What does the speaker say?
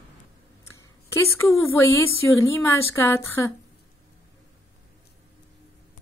Qu'est-ce que vous voyez sur l'image 4?